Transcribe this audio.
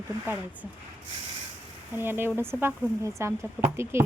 काढायचं आणि याला एवढंसं बाखरून घ्यायचं. आमच्यापुरती केली.